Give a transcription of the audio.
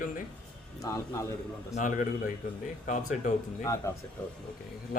ఉంది. 4 అడుగులు ఉంటుంది. 4 అడుగులు హైట్ ఉంది. కాప్ సెట్ అవుతుంది. కాప్ సెట్ అవుతుంది. ఓకే.